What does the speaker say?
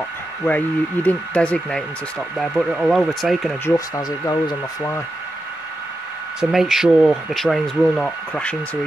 where you didn't designate them to stop there, but it'll overtake and adjust as it goes on the fly to make sure the trains will not crash into